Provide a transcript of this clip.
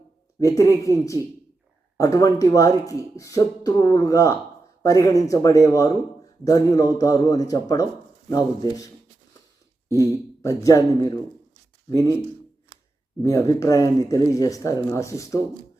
వ్యతిరేకించి అటువంటి వారికి శత్రువులుగా పరిగణించబడేవారు ధన్యులవుతారు అని చెప్పడం నా ఉద్దేశం. ఈ పద్యాన్ని మీరు విని మీ అభిప్రాయాన్ని తెలియజేస్తారని ఆశిస్తూ.